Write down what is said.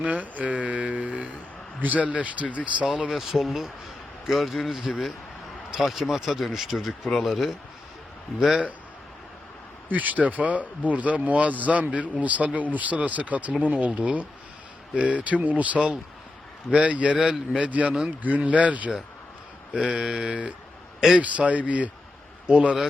Güzelleştirdik. Sağlı ve sollu gördüğünüz gibi tahkimata dönüştürdük buraları ve 3 defa burada muazzam bir ulusal ve uluslararası katılımın olduğu, tüm ulusal ve yerel medyanın günlerce ev sahibi olarak.